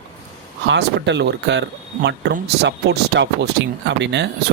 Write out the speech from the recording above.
Hospital worker மற்றும் support staff posting அப்படின்னு.